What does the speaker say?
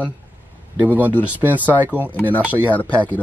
Then we're gonna do the spin cycle, and then I'll show you how to pack it up.